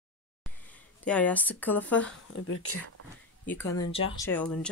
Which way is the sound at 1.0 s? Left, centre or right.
Centre.